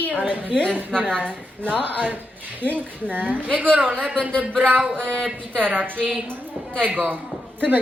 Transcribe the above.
Ale piękne. No, ale piękne. W jego rolę będę brał Petera, czyli tego. Ty.